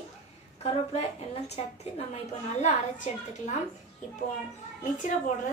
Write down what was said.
கருவேப்பிலை எல்லாம் சேர்த்து நம்ம இப்போ நல்லா அரைச்சி எடுத்துக்கலாம். இப்போ மிக்சியில் போடுறது.